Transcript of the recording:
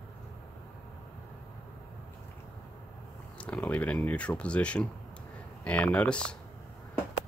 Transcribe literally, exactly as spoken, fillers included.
I'm gonna leave it in neutral position. And notice